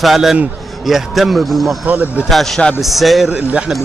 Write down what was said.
فعلا يهتم بالمطالب بتاع الشعب السائر اللي إحنا.